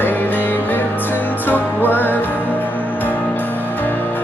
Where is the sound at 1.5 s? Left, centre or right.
Left.